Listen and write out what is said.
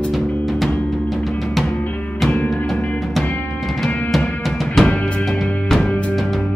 (no speech)